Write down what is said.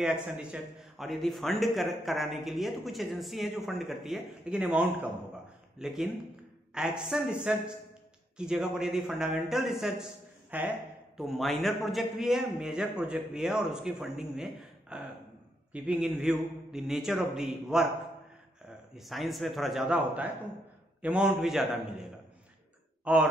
Action research. और यदि fund कराने के लिए तो कुछ एजेंसी है जो फंड करती है, लेकिन अमाउंट कम होगा। लेकिन एक्शन रिसर्च की जगह पर यदि फंडामेंटल रिसर्च है तो माइनर प्रोजेक्ट भी है, मेजर प्रोजेक्ट भी है, और उसकी फंडिंग में keeping in view the nature of the work, science में थोड़ा ज़्यादा होता है तो अमाउंट भी ज़्यादा मिलेगा। और।